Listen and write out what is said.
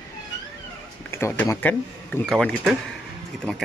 Kita order makan, tunggu kawan kita, kita makan.